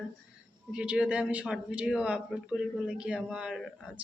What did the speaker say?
ভিডিওতে আমি short video upload করি বলে কি আমার।